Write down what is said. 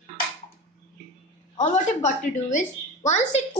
All what you've got to do is, once it